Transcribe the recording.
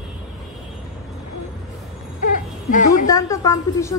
দুর্দান্ত কম্পিটিশন।